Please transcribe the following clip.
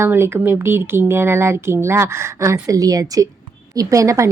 அலைக்கும், எப்படி இருக்கீங்க? நல்லா இருக்கீங்களா? சொல்லியாச்சு. இப்போ என்ன